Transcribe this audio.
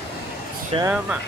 Chama!